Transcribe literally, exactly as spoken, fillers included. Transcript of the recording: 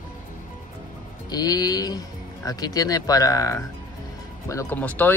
Y aquí tiene para, bueno, como estoy.